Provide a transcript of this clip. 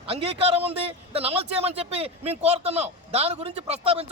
అంగీకారం ఉంది, దాన్ని అమలు చేయమని చెప్పి మేము కోరుతున్నాం. దాని గురించి ప్రస్తావించ.